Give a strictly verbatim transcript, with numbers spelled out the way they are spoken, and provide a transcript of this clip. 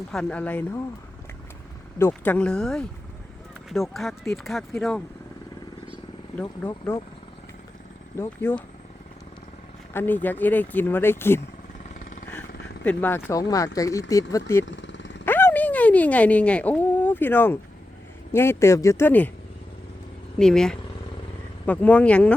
พันธุ์อะไรเนาะ ดกจังเลย ดกคักติดคักพี่น้อง ดกดกดก ดกอยู่ อันนี้อยากอีได้กินว่าได้กิน เป็นหมากสองหมากจากอีติดว่าติด อ้าวนี่ไงนี่ไงนี่ไง โอ้พี่น้อง ไงเติบอยู่ตัวนี่ นี่แม่ บักม่วงหยังเนาะ